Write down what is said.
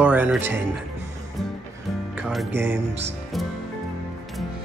Entertainment. Card games.